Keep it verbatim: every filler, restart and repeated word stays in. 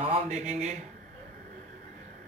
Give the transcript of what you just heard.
हम देखेंगे।